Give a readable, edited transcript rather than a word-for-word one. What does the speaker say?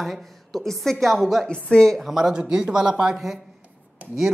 है। तो इससे क्या होगा, इससे हमारा जो गिल्ट वाला पार्ट है ये।